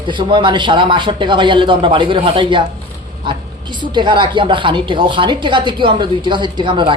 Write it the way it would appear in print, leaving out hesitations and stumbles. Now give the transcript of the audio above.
তে সময় মানে সারা মাসর টেকা পাইয়ারলে তো আমরা বাড়ি ঘরো ফাটাইয়া, আর কিছু টেকা রাখি আমরা খানির টেকা, ও খানির টেকা থাকিও আমরা 2 টেকা 4 টেকা আমরা রাখি।